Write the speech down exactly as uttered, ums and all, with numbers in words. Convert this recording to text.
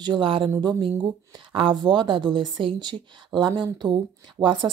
De Lara no domingo, a avó da adolescente lamentou o assassinato.